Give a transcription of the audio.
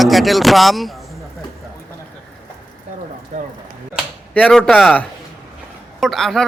Cattle farm 13টা, মোট 18।